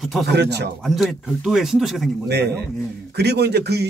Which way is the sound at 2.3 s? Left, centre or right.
Right.